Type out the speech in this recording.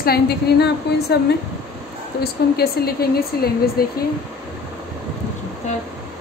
Line दिख रही है ना आपको इन सब में, तो इसको हम कैसे लिखेंगे, इसकी लैंग्वेज देखिए।